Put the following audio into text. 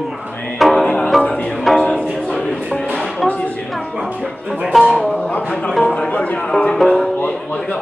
我这个。